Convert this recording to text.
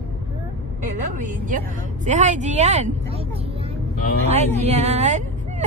Hello, video. Say hi, Gian. Hi, Gian.